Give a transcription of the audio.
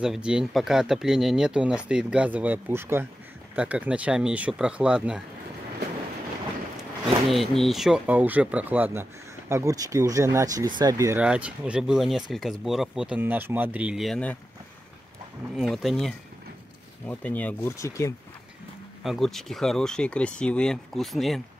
В день. Пока отопления нету, у нас стоит газовая пушка, так как ночами еще прохладно. Вернее, не еще, а уже прохладно. Огурчики уже начали собирать. Уже было несколько сборов. Вот он наш мадрилены. Вот они. Вот они, огурчики. Огурчики хорошие, красивые, вкусные.